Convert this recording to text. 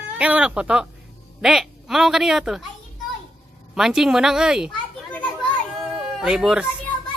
Kan orang foto. Dek, mau ke dia tuh. Mancing menang euy. Libur.